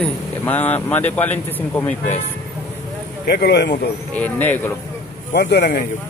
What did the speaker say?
Más de 45 mil pesos. ¿Qué color es el motor? Negro. ¿Cuántos eran ellos?